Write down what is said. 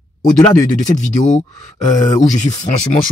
Au-delà de cette vidéo où je suis franchement